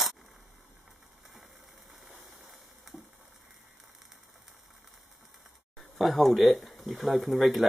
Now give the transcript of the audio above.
If I hold it, you can open the regulator.